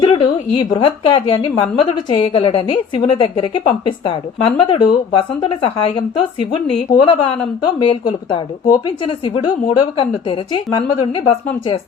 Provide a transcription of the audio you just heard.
ఇంద్రుడు ఈ బృహత్ కార్యాన్ని మన్మధుడు చేయగలడని శివుని దగ్గరికి పంపిస్తాడు. మన్మధుడు వసంతుని సహాయంతో శివుణ్ణి పూలబాణంతో మేల్కొలుపుతాడు. కోపించిన శివుడు మూడవ కన్ను తెరచి మన్మధుణ్ణి భస్మం చేస్తాడు.